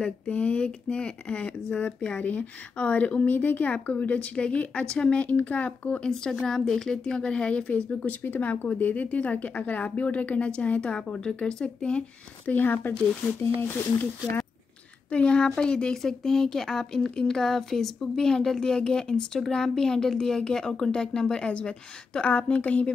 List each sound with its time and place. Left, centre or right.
0.0 s speech: left
12.4 s speech: left
15.0 s speech: centre